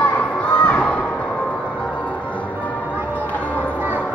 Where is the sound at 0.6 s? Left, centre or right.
Centre.